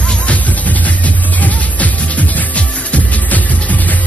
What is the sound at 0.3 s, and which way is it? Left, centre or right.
Music, left.